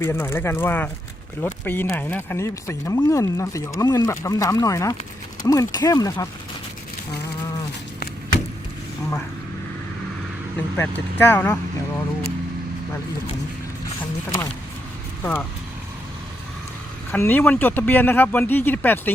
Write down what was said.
บียนหน่อยแล้วกันว่าเป็นรถปีไหนนะคันนี้สีน้ำเงินนะสีออกน้ำเงินแบบดำๆหน่อยนะน้ำเงินเข้มนะครับ มา1879เนาะเดี๋ยวรอดู รายละเอียดของคันนี้สักหน่อย ก็ คันนี้วันจดทะเบียนนะครับ วันที่ 28 สิง